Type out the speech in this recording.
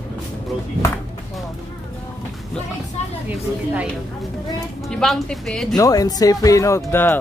Protein. Oh. Bibili tayo. Di ba ang tipid? No, in Safeway, no, the